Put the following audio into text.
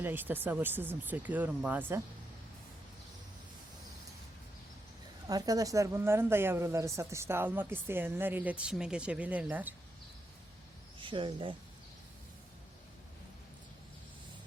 İşte sabırsızım, söküyorum bazen. Arkadaşlar bunların da yavruları satışta, almak isteyenler iletişime geçebilirler. Şöyle.